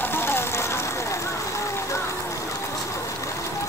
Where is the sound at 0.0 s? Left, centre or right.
Left.